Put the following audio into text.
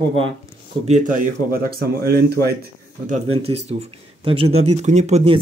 Jehowa, kobieta Jehowa, tak samo Ellen White od adwentystów. Także Dawidku, nie podniecaj.